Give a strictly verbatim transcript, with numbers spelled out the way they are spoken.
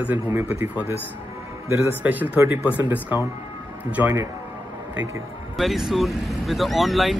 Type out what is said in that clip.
In homeopathy for this. There is a special thirty percent discount. Join it. Thank you. Very soon with the online.